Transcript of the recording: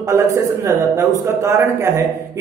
अलग से समझा जाता है। उसका कारण क्या है?